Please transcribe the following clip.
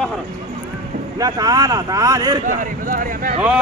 لا تعالى تعالى ارجع. بظهري يا مهدي.